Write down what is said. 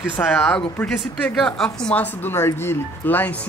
Que sai a água, porque se pegar a fumaça do narguile lá em cima,